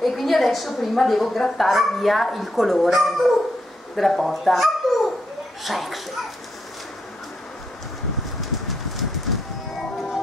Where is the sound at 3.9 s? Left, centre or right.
Centre.